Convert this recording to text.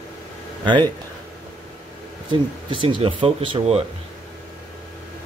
All right. I think this thing's gonna focus or what?